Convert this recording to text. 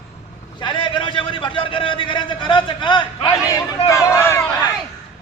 शालेय गणवेशामध्ये भ्रष्टाचार करणाऱ्या अधिकाऱ्यांचं करायचं काय?